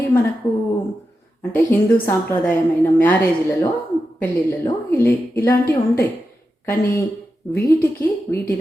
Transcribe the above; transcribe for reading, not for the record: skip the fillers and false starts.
మనకు అంటే హిందూ సాంప్రదాయమైన మ్యారేజ్లలో, పెళ్ళిళ్ళలో ఇలాంటివి ఉంటాయి. కానీ వీటి.